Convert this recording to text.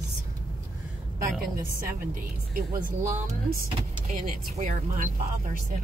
Back in the 70s. It was Lums, and it's where my father said